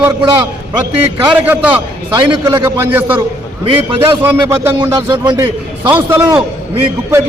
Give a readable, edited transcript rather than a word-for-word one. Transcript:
వరకు కూడా ప్రతి కార్యకర్త సైనికులుగా పనిచేస్తారు. మీ ప్రజాస్వామ్యబద్ధంగా ఉండాల్సినటువంటి సంస్థలను మీ గుప్పెట్లో.